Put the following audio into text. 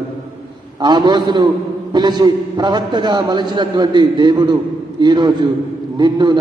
ఆమోసును పిలిచి ప్రవక్తగా మలచినటువంటి దేవుడు ఈరోజు నిన్ను.